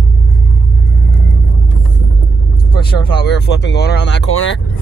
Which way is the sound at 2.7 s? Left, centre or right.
Centre.